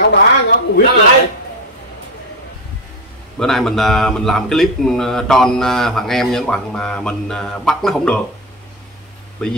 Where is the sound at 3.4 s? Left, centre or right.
Centre.